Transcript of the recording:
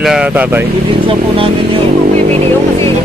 Tatay. Ebidensya po namin yun. Yung video kasi.